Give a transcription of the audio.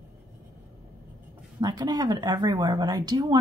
I'm not gonna have it everywhere, but I do want